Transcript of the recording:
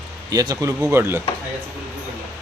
याचं कुलूप उघडलं. हा, याचं कुलूप उघडलं.